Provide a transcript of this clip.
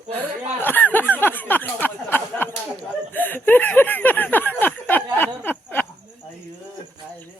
अय्यो, काय रे.